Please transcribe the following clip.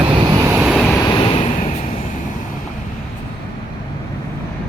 (no speech)